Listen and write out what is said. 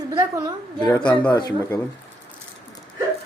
Bırak onu. Gel Birer tane daha açın bakalım.